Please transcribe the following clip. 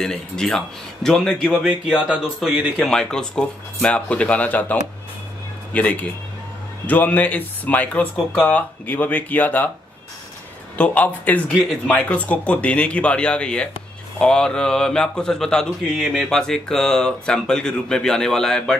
देने। जी हाँ, जो हमने गिव अवे किया था दोस्तों, ये देखिए माइक्रोस्कोप मैं आपको दिखाना चाहता हूँ। ये देखिए जो हमने इस माइक्रोस्कोप का गिव अवे किया था, तो अब इस माइक्रोस्कोप को देने की बारी आ गई है। और मैं आपको सच बता दूं कि ये मेरे पास एक सैंपल के रूप में भी आने वाला है, बट।